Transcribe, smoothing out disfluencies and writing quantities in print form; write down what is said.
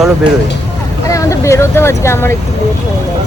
চলো বেরোই। আরে আমাদের বেরোতেও আজকে আমার একটু লেট হয়ে গেছে।